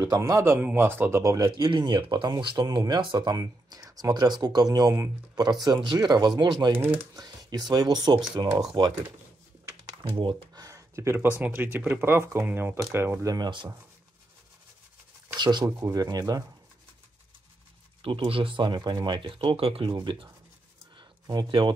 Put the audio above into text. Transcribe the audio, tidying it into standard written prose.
Там надо масло добавлять или нет, потому что, ну, мясо там, смотря сколько в нем процент жира, возможно, ему и своего собственного хватит. Вот. Теперь посмотрите, приправка у меня вот такая вот для мяса. К шашлыку, вернее, да? Тут уже сами понимаете, кто как любит. Вот я вот.